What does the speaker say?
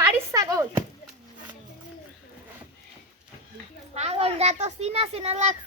বাড়ির ছাগল। ছাগলটা তো চিনা চিনা লাগছে।